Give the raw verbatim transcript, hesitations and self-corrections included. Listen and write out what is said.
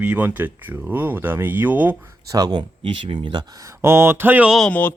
번째 주, 그 다음에 이오오 사공 이십입니다. 어, 타이어 뭐.